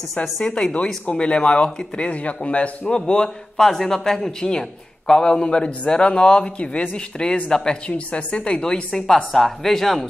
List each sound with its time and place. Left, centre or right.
0.1 s a woman's voice: centre